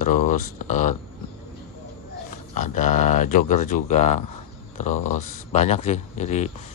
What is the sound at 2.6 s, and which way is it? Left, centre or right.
Speech, left.